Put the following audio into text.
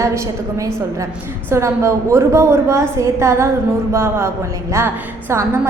விஷயத்துக்குமே சொல்கிறேன். ஸோ நம்ம ஒரு ரூபா ஒரு ரூபா சேர்த்தா தான் அது 100 ரூபாவாகும் இல்லைங்களா? ஸோ அந்த.